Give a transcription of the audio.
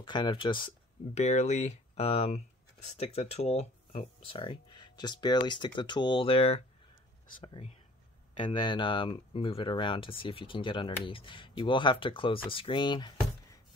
Kind of just barely stick the tool. Oh, sorry. Just barely stick the tool there. Sorry. And then move it around to see if you can get underneath. You will have to close the screen.